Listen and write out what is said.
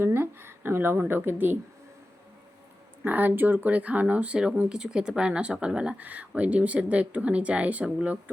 জন্যে আমি লবণটা ওকে দিই। আর জোর করে খাওয়ানো সেরকম কিছু খেতে পারে না সকালবেলা, ওই ডিম সেদ্ধ একটুখানি চা এসবগুলো একটু।